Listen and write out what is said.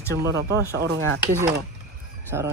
Jemur apa seorang adus yo. Seorang.